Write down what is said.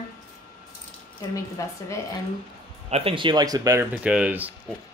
Gotta make the best of it, and I think she likes it better because